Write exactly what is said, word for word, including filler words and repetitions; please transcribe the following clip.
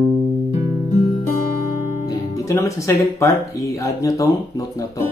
Then, dito naman sa second part, i-add nyo tong note na to.